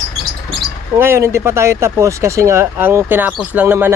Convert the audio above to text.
Ngayon, hindi pa tayo tapos kasi nga ang tinapos lang naman.